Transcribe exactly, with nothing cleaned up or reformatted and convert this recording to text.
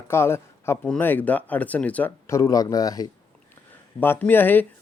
काळ हा पुन्हा एकदा अडचणीचा ठरू लागणार आहे. बातमी आहे.